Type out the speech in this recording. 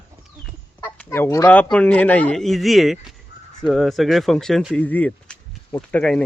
एवढा पण हे नाही आहे, इझी आहे. सगळे फंक्शन्स इझी आहेत, मोठं काही नाही.